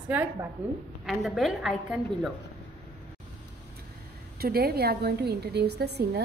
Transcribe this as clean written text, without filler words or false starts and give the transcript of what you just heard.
Subscribe button and the bell icon below. Today we are going to introduce the Singer